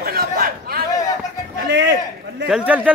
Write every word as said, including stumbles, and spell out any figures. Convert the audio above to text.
चल चल चल।